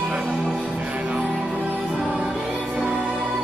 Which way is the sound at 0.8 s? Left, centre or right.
Right.